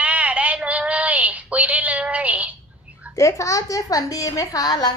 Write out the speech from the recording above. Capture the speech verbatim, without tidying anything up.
ได้เลย คุยได้เลย เจ๊คะเจ๊ฝันดีไหมคะหลัง